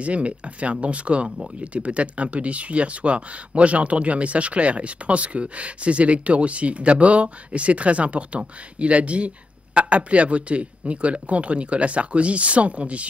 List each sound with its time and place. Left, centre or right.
0.0 s speech: right